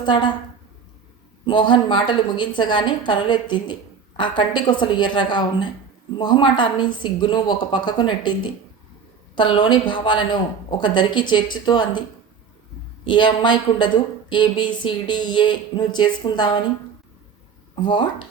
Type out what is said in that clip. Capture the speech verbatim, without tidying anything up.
వస్తాడా? మోహన్ మాటలు ముగించగానే కనులెత్తింది. ఆ కంటి కొసలు ఎర్రగా ఉన్నాయి. మొహమాటాన్ని, సిగ్గును ఒక పక్కకు నెట్టింది. తనలోని భావాలను ఒక దరికి చేర్చుతూ అంది. ఏ అమ్మాయికి ఉండదు ఏబిసిడిఏ నువ్వు చేసుకుందామని. వాట్?